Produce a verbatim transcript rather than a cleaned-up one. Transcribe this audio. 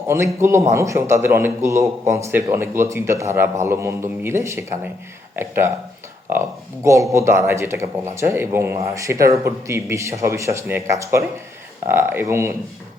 অনেকগুলো মানুষ এবং তাদের অনেকগুলো কনসেপ্ট, অনেকগুলো চিন্তাধারা, ভালো মন্দ মিলে সেখানে একটা গল্প দাঁড়ায় যেটাকে বলা যায়, এবং সেটার প্রতি বিশ্বাস অবিশ্বাস নিয়ে কাজ করে। এবং।